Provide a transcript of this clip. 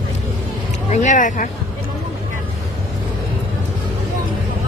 อันนี้อะไรคะ เป็นมะม่วงเหมือนกัน